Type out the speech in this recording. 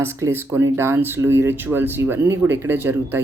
మాస్క్లు వేసుకొని డాన్స్లు, ఈ రిచువల్స్ ఇవన్నీ కూడా ఇక్కడే జరుగుతాయి.